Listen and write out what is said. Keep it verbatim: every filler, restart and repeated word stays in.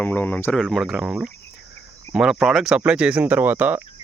ఉన్నాం సార్, వెల్మడ గ్రామంలో. మన ప్రోడక్ట్స్ అప్లై చేసిన తర్వాత.